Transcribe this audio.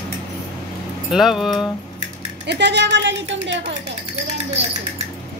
Love. इतना देखो लली, तुम देखो इतने।